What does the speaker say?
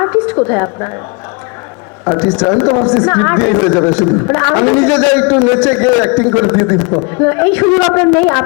Artist কোথায় আপনার? Artist, আমি তো ভাবছি স্ক্রিপ্ট দিয়ে হয়ে যাবে শুধু। মানে আমি নিজে যাই একটু নেচে গিয়ে অ্যাক্টিং করে দিয়ে দিব। এই সুযোগ আপনার নেই।